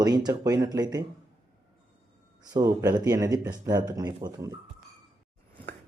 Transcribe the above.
ఉదయించకపోయినట్లయితే so ప్రగతి అనేది ప్రశ్నార్థకమైపోతుంది.